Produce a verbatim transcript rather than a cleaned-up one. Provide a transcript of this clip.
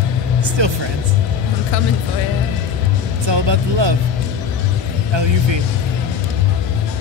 Still friends. I'm coming for you. It's all about the love. L U V.